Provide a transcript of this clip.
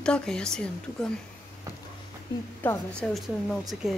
Така, јас седам тука. И така, сега уште малце ќе